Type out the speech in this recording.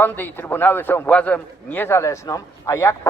Sądy i trybunały są władzą niezależną, a jak